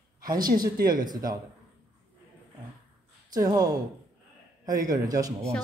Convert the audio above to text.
韩信是第二个知道的，啊，最后还有一个人叫什么忘记。